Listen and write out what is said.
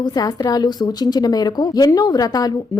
శాస్త్రాలు సూచించిన మేరకు ఎన్నో వ్రతాలు,